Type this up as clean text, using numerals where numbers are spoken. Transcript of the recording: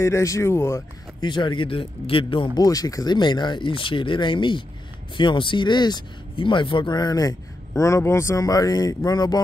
That's you, or you try to get doing bullshit, because it may not, shit, it ain't me. If you don't see this, you might fuck around and run up on somebody, run up on.